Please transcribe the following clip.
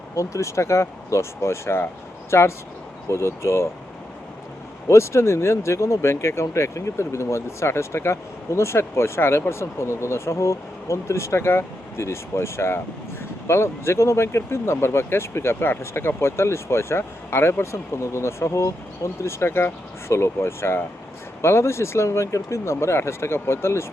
29 টাকা 10 পয়সা, চার্জ প্রযোজ্য। ওয়েস্টার্ন ইউনিয়ন যে কোনো ব্যাংক অ্যাকাউন্টে 1 রিঙ্গিতের বিনিময়ে দিচ্ছে 28 টাকা 59 পয়সা, 2.5% প্রণোদনা সহ 29 টাকা 30 পয়সা। যে কোনো ব্যাংকের পিন নাম্বার বা ক্যাশ পিক আপে 28 টাকা 45 পয়সা, 2.5% প্রণোদনা সহ 29 টাকা 16 পয়সা। বাংলাদেশ ইসলামী ব্যাংকের পিন নাম্বারে 28 টাকা 45।